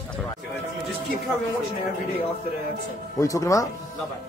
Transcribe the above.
Just keep carrying on watching it every day after the episode. What are you talking about? Love.